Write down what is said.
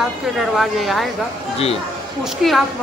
आपके दरवाजे आएगा जी, उसकी आप।